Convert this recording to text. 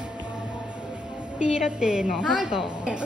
ティーラテのホット。